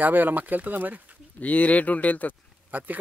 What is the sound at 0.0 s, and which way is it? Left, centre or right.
Speech, right.